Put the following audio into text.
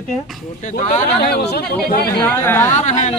कोटेदार हैं वो सब, कोटेदार हैं।